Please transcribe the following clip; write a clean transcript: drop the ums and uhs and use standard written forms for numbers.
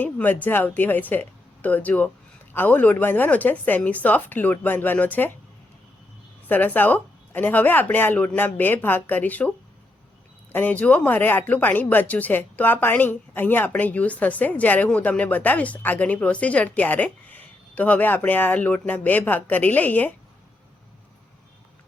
મજા આવતી હોય છે. તો જુઓ, આવો લોટ બાંધવાનો છે, સેમી સોફ્ટ લોટ બાંધવાનો છે, સરસ આવો. અને હવે આપણે આ લોટના બે ભાગ કરીશું. અને જુઓ, મારે આટલું પાણી બચ્યું છે, તો આ પાણી અહીંયા આપણે યુઝ થશે જ્યારે હું તમને બતાવીશ આગળની પ્રોસિજર ત્યારે. તો હવે આપણે આ લોટના બે ભાગ કરી લઈએ.